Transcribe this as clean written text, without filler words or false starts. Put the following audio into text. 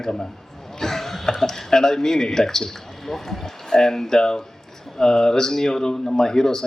Ma'am, and I mean it actually. And Rajani ಅವರು ನಮ್ಮ hero.